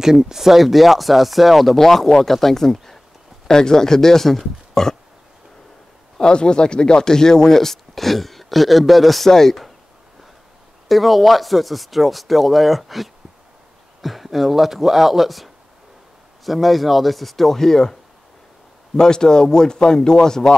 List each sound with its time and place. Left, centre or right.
0.0 s a man's voice: centre
3.4 s a man's voice: left
6.1 s a man's voice: left; by 9.7 s centre
10.9 s speech: centre
18.9 s speech: left